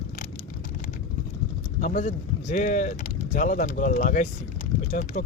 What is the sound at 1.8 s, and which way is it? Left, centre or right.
Speech, left.